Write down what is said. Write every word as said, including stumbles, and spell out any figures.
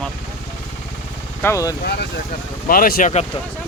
काय भाव झाले? बाराशे एकाहत्तर.